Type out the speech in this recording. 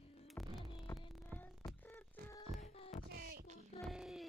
Okay.